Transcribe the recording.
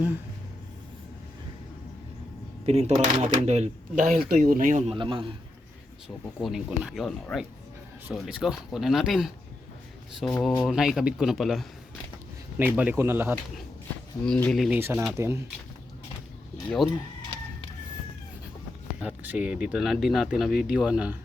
Pinintura natin dahil tuyo na yon malamang. So kukunin ko na yon. Alright. So let's go. Kunin natin. So naikabit ko na pala. Naibalik ko na lahat. Nilinisan natin. Yon. Lahat kasi dito na din natin na video na.